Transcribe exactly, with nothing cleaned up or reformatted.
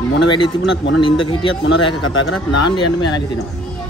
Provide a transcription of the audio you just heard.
මොන වැඩේ තිබුණත්, මොන නින්දක හිටියත්, මොන රැයක කතා කරත් නාන්න යන්න මෙයා නැගිටිනවා.